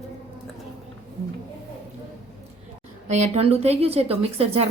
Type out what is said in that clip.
અહીંયા ઠંડુ થઈ ગયું છે તો મિક્સર જાર.